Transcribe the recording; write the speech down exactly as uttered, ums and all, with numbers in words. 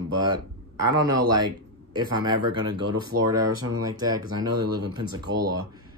But I don't know, like, if I'm ever gonna go to Florida or something like that, because I know they live in Pensacola.